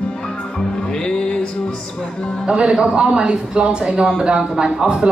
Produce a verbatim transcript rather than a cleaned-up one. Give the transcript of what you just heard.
Dan wil ik ook al mijn lieve klanten enorm bedanken. Mijn afgelopen.